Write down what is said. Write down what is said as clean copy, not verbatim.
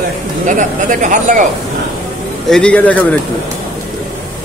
দাদা দাদা একটু হাত লাগাও। এইদিকে দেখাবেন একটু।